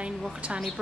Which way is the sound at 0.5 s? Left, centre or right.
Centre.